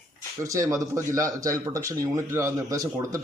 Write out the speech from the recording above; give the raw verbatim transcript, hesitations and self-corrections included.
തീർച്ചയായും അതിപ്പോൾ ജില്ലാ ചൈൽഡ് പ്രൊട്ടക്ഷൻ യൂണിറ്റിന് ആ നിർദ്ദേശം കൊടുത്തിട്ടുണ്ട്.